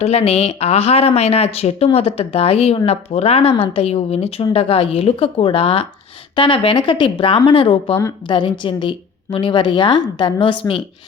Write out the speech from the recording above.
అటులనే ఆహారమైన చెట్టు మొదట దాగి ఉన్న పురాణమంతయు వినుచుండగా ఎలుక కూడా తన వెనకటి బ్రాహ్మణ రూపం ధరించింది. మునివర్య, ధన్యోస్మి.